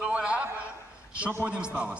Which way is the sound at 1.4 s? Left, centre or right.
Centre.